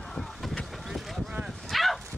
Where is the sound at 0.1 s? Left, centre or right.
Centre.